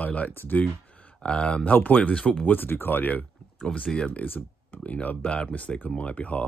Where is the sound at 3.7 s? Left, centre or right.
Centre.